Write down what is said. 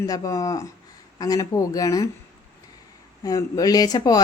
എന്താ അങ്ങനെ പോവുകയാണ്. വെള്ളിയാഴ്ച.